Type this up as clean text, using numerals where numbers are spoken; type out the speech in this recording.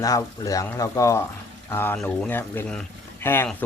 นะครับ เหลืองแล้วก็ หนูเนี่ยเป็นแห้ง